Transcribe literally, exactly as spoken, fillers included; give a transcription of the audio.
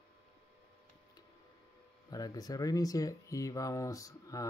Para que se reinicie y vamos a